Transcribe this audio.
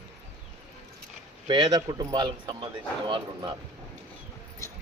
పేద కుటుంబాలకు సంబంధించిన వాళ్ళు ఉన్నారు.